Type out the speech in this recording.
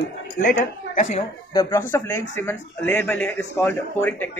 Later, as you know, the process of laying cement layer by layer is called pouring technique.